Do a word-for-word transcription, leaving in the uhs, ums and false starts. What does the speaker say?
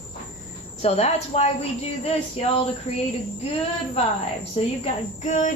So that's why we do this, y'all, to create a good vibe. So you've got good